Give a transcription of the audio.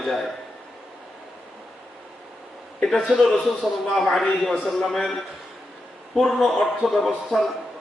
যায়। এটা ছিল রসুল সাল্লাল্লাহু আলাইহি ওয়াসাল্লামের পূর্ণ অর্থ ব্যবস্থার।